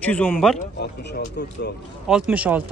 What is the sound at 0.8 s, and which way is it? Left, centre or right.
Speech, left.